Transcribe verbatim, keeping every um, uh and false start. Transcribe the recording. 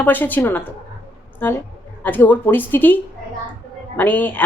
পয়সা ছিল না তো। তাহলে আজকে ওর পরিস্থিতি মানে।